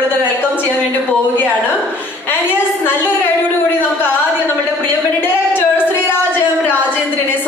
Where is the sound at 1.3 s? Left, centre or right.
Left.